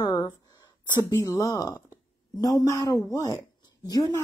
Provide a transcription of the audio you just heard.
To be loved, no matter what. You're not.